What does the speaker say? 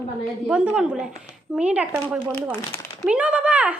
বন্ধুগণ বুলে, মিনি ডাকতাম কই বন্ধুগণ। মিনু বাবা।